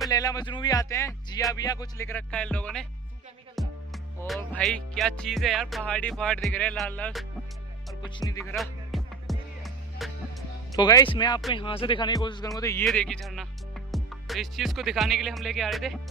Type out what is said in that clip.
लैला मजनू भी आते हैं, जिया बिया कुछ लिख रखा है इन लोगों ने। और भाई क्या चीज़ है यार, पहाड़ी पहाड़ दिख रहे हैं लाल लाल, और कुछ नहीं दिख रहा। तो गाइस मैं आपको यहाँ से दिखाने की कोशिश करूँगा, तो ये देखिए झरना। तो इस चीज़ को दिखाने के लिए हम लेके आ रहे थे।